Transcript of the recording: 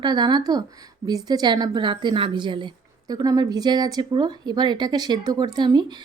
দানা তো ভিজতে চায় না রাতে না ভিজালে। দেখুন আমার ভিজে গেছে পুরো। এবার এটাকে সেদ্ধ করতে আমি